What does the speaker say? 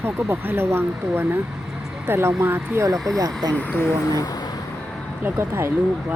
เขาก็บอกให้ระวังตัวนะ แต่เรามาเที่ยวเราก็อยากแต่งตัวไง แล้วก็ถ่ายรูปไว้